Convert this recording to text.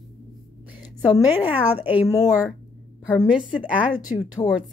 So men have a more permissive attitude towards